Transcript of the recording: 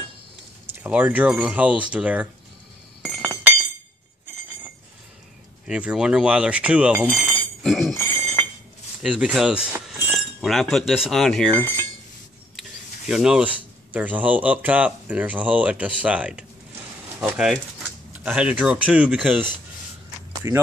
I've already drilled the holes through there. And if you're wondering why there's two of them, is because when I put this on here, if you'll notice there's a hole up top and there's a hole at the side. Okay? I had to drill two because if you notice,